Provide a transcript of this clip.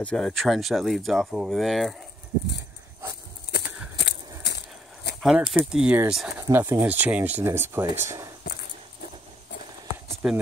It's got a trench that leads off over there. 150 years, nothing has changed in this place. It's been